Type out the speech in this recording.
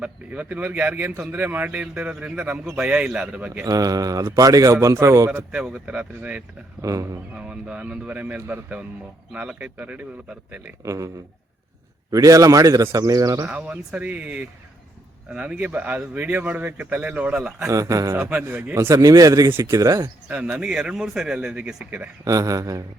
But ಇವತ್ತಿನವರೆಗೆ ಯಾರಿಗೇನು ತೊಂದರೆ ಮಾಡ್ಲಿ ಇಲ್ದಿರೋದ್ರಿಂದ ನಮಗೂ ಭಯ ಇಲ್ಲ ಅದ್ರ ಬಗ್ಗೆ. ಅದು ಪಾಡಿಗೆ ಬಂದ್ರೆ ಹೋಗ್ತದೆ. ಬರುತ್ತೆ, ಹೋಗುತ್ತೆ. ರಾತ್ರಿ ನೈಟ್ ಒಂದು 11:30 ಮೇಲೆ ಬರುತ್ತೆ. ಒಂದು ನಾಲ್ಕೈದು ಕರಡಿಗಳು ಬರುತ್ತೆ ಇಲ್ಲಿ. ಹ್ಞೂ, ವಿಡಿಯೋ ಎಲ್ಲ ಮಾಡಿದ್ರಾ ಸರ್ ನೀವೇನಾರ? ನಾವು ಒಂದ್ಸರಿ, ನನಗೆ ಅದು ವಿಡಿಯೋ ಮಾಡ್ಬೇಕು ತಲೆಯಲ್ಲಿ ಓಡಲ್ಲ ಸಾಮಾನ್ಯವಾಗಿ. ಒಂದ್ಸರಿ ನೀವೇ ಎದುರಿಗೆ ಸಿಕ್ಕಿದ್ರಾ? ನನಗೆ ಎರಡ್ ಮೂರು ಸರಿ ಅಲ್ಲಿ ಎದುರಿಗೆ ಸಿಕ್ಕಿದೆ. ಹಾಂ ಹಾಂ ಹಾಂ.